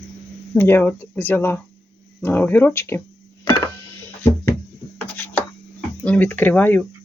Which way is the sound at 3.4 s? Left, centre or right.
Centre.